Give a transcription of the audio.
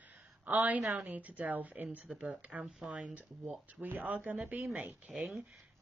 I now need to delve into the book and find what we are going to be making.